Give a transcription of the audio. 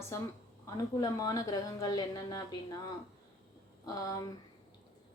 மாதம் அனுகூலமான கிரகங்கள் என்னென்ன அப்படின்னா,